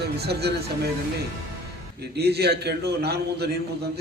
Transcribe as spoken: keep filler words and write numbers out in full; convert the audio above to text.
ವಿಸರ್ಜನೆ ಸಮಯದಲ್ಲಿ ಈ ಡಿ ಜೆ ಹಾಕ್ಕೊಂಡು ನಾನು ಮುಂದೆ ನೀನು ಮುಂದೆ ಅಂತ.